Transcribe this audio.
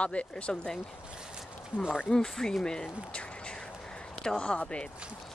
Hobbit or something. Martin Freeman, The Hobbit.